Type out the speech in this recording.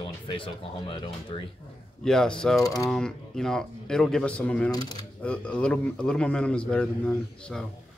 Going to face Oklahoma at 0-3. Yeah, so it'll give us some momentum. A little momentum is better than none. So.